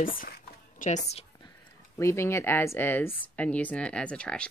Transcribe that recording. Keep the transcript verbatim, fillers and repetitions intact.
Just leaving it as is and using it as a trash.